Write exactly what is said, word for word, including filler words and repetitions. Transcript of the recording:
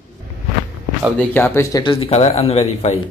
अब देखिए यहाँ पे स्टेटस दिखा रहा है अनवेरीफाई।